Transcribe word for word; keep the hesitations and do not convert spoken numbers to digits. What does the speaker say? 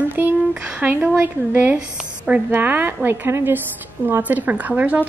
Something kind of like this or that, like kind of just lots of different colors all